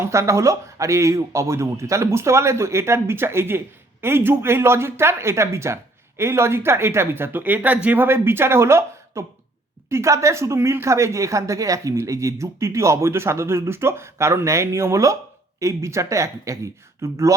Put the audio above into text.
সংস্থানটা হলো আর এই অবৈধ মূর্তি। তাহলে বুঝতে পারলে তো এটার বিচার, এই যে এই যুগ, এই লজিকটার এটা বিচার, এই লজিকটার এটা বিচার। তো এটা যেভাবে বিচারে হলো, তো টিকাতে শুধু মিল খাবে যে এখান থেকে একই মিল, এই যে যুক্তিটি অবৈধ সাধ্য দুষ্ট, কারণ ন্যায় নিয়ম হলো এই বিচারটা একই। তো।